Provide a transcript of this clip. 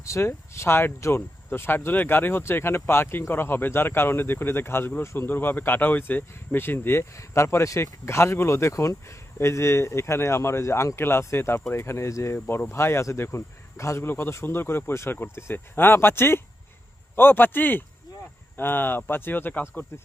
হচ্ছে 60 জন। তো 60 জনের গাড়ি হচ্ছে এখানে পার্কিং করা হবে, যার কারণে দেখুন এই যে ঘাসগুলো সুন্দরভাবে কাটা হয়েছে মেশিন দিয়ে। তারপরে সেই ঘাসগুলো দেখুন, এই যে এখানে আমার এই যে আঙ্কেল আছে, তারপরে এখানে এই যে বড় ভাই আছে, দেখুন ঘাসগুলো কত সুন্দর করে পরিষ্কার করতেছে। হ্যাঁ পাচ্ছি, ও পাচ্ছি, হ্যাঁ পাচ্ছি হচ্ছে কাজ করতেছে।